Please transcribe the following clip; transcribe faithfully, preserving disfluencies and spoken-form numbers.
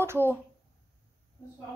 Auto.